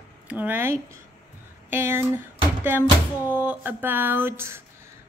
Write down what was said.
All right, and cook them for about